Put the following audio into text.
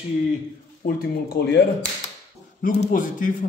Și ultimul colier. Lucru pozitiv.